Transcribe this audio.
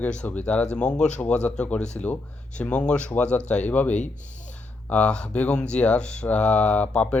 ছবি, তারা যে মঙ্গল শোভাযাত্রা করেছিল, সেই মঙ্গল শোভাযাত্রায় এভাবেই বেগম জিয়ার পাপের।